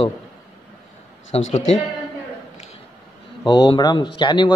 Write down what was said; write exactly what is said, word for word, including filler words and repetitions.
ಸಂಸ್ಕೃತಿ. ಓ madam, scanning.